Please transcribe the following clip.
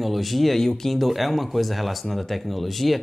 Tecnologia, e o Kindle é uma coisa relacionada à tecnologia.